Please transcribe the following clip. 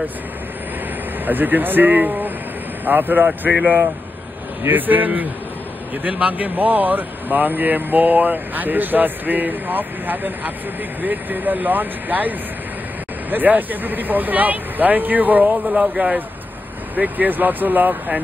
As you can see, after our trailer, Ye Dil Maange More. Maange More, Shesha stream. Off. We had an absolutely great trailer launch, guys. Let's thank everybody for all the love. Thank you for all the love, guys. Big kiss, lots of love, and.